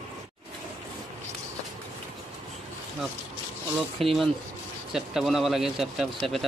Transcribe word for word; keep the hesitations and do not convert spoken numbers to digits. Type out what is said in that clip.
অলপখিনিমান চেপটা বনাব লাগে, চেপটা চেপেটা।